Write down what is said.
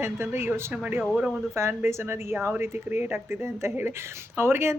ಅಂತಂದರೆ ಯೋಚನೆ ಮಾಡಿ ಅವರ ಒಂದು ಫ್ಯಾನ್ ಬೇಸ್ ಅನ್ನೋದು ಯಾವ ರೀತಿ ಕ್ರಿಯೇಟ್ ಆಗ್ತಿದೆ ಅಂತ ಹೇಳಿ ಅವ್ರಿಗೆ.